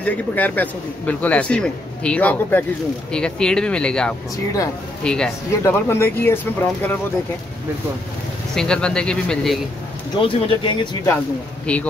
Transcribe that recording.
जाएगी बगैर पैसों की। बिल्कुल ऐसे। उसी में जो ठीक हो। आपको पैकेज दूंगा। ठीक है, सीट भी मिलेगा आपको। सीट है। ठीक है। ये डबल बंदे की है, इसमें ब्राउन कलर वो देखें। बिल्कुल, सिंगल बंदे की भी मिल जाएगी। जो सी मुझे कहेंगे सीट डाल दूंगा। ठीक।